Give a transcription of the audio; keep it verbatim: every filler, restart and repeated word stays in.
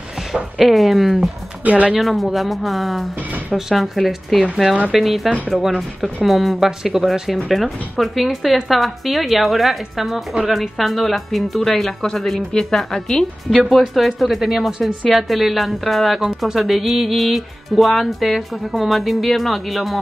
Eh, y al año nos mudamos a Los Ángeles, tío. Me da una penita, pero bueno, esto es como un básico para siempre, ¿no? Por fin esto ya está vacío y ahora estamos organizando las pinturas y las cosas de limpieza aquí. Yo he puesto esto que teníamos en Seattle en la entrada con cosas de Gigi, guantes, cosas como más de invierno. Aquí lo hemos